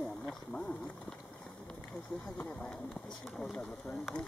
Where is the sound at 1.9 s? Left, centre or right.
Centre.